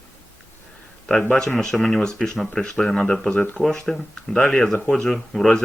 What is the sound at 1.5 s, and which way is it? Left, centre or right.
Speech, centre.